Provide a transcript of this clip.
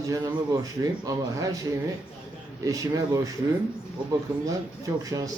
Canımı borçluyum ama her şeyimi eşime borçluyum. O bakımdan çok şanslı.